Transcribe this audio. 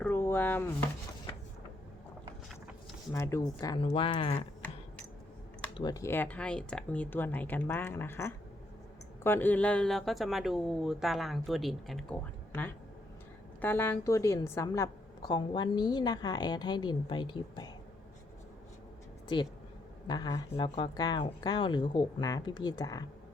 รวม มาดูกันว่า ตัวที่แอดให้จะมีตัวไหนกันบ้างนะคะ ก่อนอื่นเลยเราก็จะมาดูตารางตัวเด่นกันก่อนนะ ตารางตัวเด่นสำหรับของวันนี้นะคะ แอดให้เด่นไปที่ 8 7 นะคะ แล้วก็ 9 9 หรือ 6 นะพี่ๆจ๋า